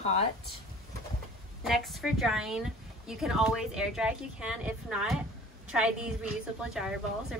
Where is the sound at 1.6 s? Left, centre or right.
Centre.